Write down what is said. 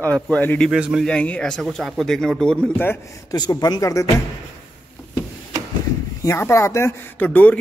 आपको LED base मिल जाएंगी, ऐसा कुछ आपको देखने को डोर मिलता है। तो इसको बंद कर देते हैं। यहाँ पर आते हैं तो डोर की।